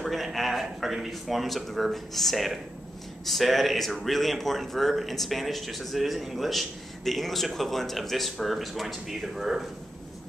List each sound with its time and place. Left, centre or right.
0.0 s a man's voice: centre